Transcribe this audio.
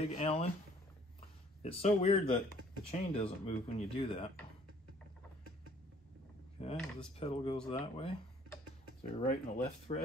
Big Allen. It's so weird that the chain doesn't move when you do that. Okay, this pedal goes that way. So your right and the left thread.